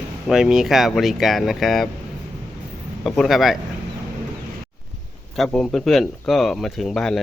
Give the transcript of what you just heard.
ไม่มีค่าบริการนะครับ ขอบคุณครับไอ้ ครับผมเพื่อนๆก็มาถึงบ้านแล้ว